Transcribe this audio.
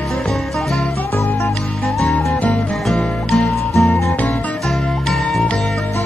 (no speech)